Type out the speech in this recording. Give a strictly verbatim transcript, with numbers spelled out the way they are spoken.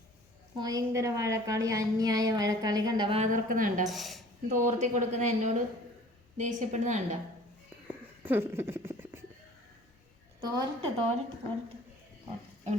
ഭയങ്കര വഴക്കാളി, അന്യായ വഴക്കാളി. കണ്ട വാ തുറക്കുന്ന കണ്ടോ? തോർത്തി കൊടുക്കുന്ന എന്നോട് ദേഷ്യപ്പെടുന്ന കണ്ടോ? തോരട്ടെ തോരട്ടെ തോരട്ടെ.